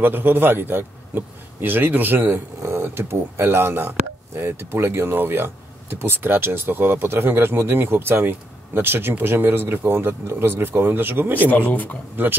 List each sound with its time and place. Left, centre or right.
0.0 s speech: right
11.5 s speech: left